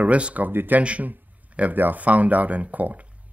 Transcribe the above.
Risk of detention if they are found out and caught.